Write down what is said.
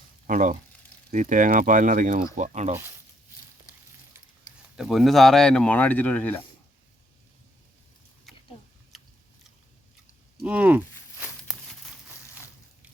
കണ്ടോ, ഈ തേങ്ങാപ്പാലിനകത്ത് ഇങ്ങനെ മുക്കുക. കണ്ടോ, എന്റെ പൊന്ന് സാറേ, എന്റെ മണം അടിച്ചിട്ട് രക്ഷയില്ല.